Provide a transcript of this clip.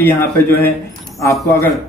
यहाँ पे जो है आपको अगर